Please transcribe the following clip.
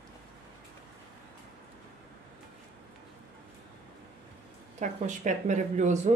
Está com um aspecto maravilhoso.